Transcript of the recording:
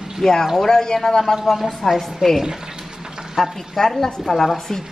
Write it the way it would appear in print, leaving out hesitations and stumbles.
Y ahora ya nada más vamos a picar las calabacitas.